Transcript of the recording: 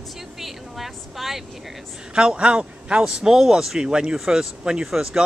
2 feet in the last 5 years. How small was she when you first got